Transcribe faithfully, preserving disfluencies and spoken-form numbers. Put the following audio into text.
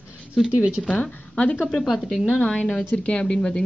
சுற்றி வச்சுப்பேன். அதுக்கப்புறம் பார்த்துட்டிங்கன்னா நான் என்ன வச்சுருக்கேன் அப்படின்னு பார்த்தீங்கன்னா.